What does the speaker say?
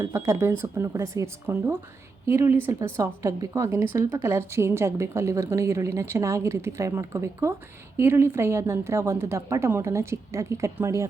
ಸ್ವಲ್ಪ ಕರ್ಬೇವಿನ ಸೊಪ್ಪನ್ನು ಕೂಡ ಸೇರಿಸ್ಕೊಂಡು ಈರುಳ್ಳಿ ಸ್ವಲ್ಪ ಸಾಫ್ಟ್ ಆಗಬೇಕು, ಹಾಗೆಯೇ ಸ್ವಲ್ಪ ಕಲರ್ ಚೇಂಜ್ ಆಗಬೇಕು. ಅಲ್ಲಿವರೆಗೂ ಈರುಳ್ಳಿನ ಚೆನ್ನಾಗಿ ರೀತಿ ಫ್ರೈ ಮಾಡ್ಕೋಬೇಕು. ಈರುಳ್ಳಿ ಫ್ರೈ ಆದ ನಂತರ ಒಂದು ದಪ್ಪ ಟೊಮೊಟೊನ ಚಿಕ್ಕದಾಗಿ ಕಟ್ ಮಾಡಿ.